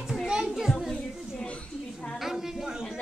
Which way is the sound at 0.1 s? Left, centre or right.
Centre.